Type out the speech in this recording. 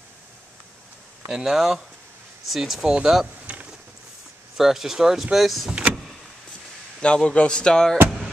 And now, seats fold up for extra storage space. Now we'll go start.